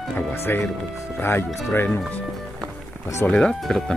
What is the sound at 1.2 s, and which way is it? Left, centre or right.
Speech, left.